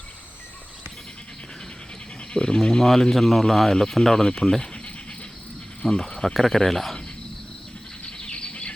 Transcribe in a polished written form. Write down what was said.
ഒരു മൂന്നാലഞ്ചെണ്ണമുള്ള ആ എലഫന്റ് അവിടെ നിൽപ്പുണ്ട്. ഉണ്ടോ അക്കരക്കരയില.